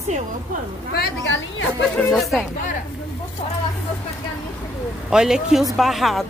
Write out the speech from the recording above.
Seu, é o pano, tá? Pé de galinha? Deixa eu mostrar. Olha aqui os barrados.